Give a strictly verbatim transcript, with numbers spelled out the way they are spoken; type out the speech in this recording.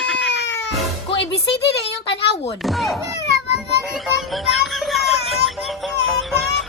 Kung A B C D na inyong tan-awon.